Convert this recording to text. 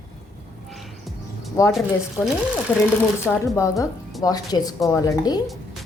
Water వేసుకొని ఒక 2-3 సార్లు బాగా వాష్ చేసుకోవాలండి.